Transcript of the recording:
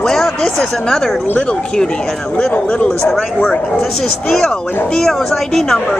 Well, this is another little cutie, and a little, little is the right word. This is Theo, and Theo's ID number.